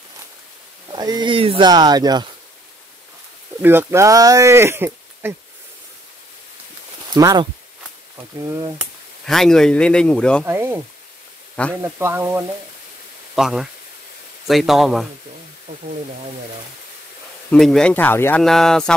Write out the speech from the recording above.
Ây da nhờ. Được đấy. Mát không? Có chứ. Hai người lên đây ngủ được không? Ấy. Hả? Lên là toang luôn đấy. Toang á? Dây to mà. Không lên được hai người đâu. Mình với anh Thảo thì ăn xong.